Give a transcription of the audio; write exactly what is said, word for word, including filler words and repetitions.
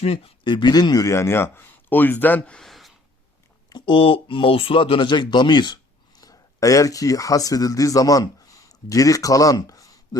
Mi? E, bilinmiyor yani ya. O yüzden o mevsula dönecek damir eğer ki hasfedildiği zaman geri kalan.